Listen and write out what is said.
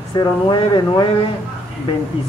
099 25.